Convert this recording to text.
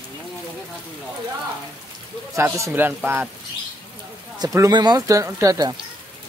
194. Sebelumnya mau udah ada.